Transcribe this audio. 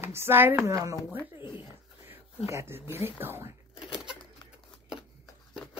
I'm excited, but I don't know what it is. We got to get it going.